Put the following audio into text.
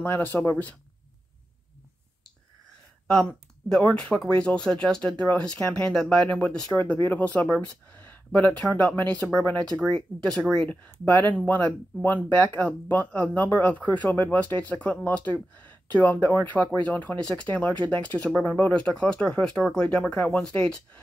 Atlanta suburbs. The Orange Fuckweasel suggested throughout his campaign that Biden would destroy the beautiful suburbs, but it turned out many suburbanites disagreed. Biden won back a number of crucial Midwest states that Clinton lost to the Orange Fuckweasel in 2016, largely thanks to suburban voters. The cluster of historically Democrat-won states